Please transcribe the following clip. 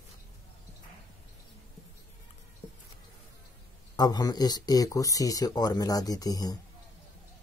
अब हम इस ए को सी से और मिला देते हैं।